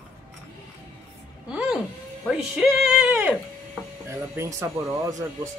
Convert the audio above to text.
Oishi! Ela é bem saborosa, gostosa.